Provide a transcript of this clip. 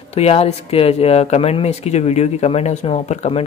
तो यार इस कमेंट में, इसकी जो वीडियो की कमेंट है उसमें वहाँ पर कमेंट।